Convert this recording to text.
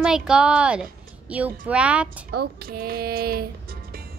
My god, you brat. Okay.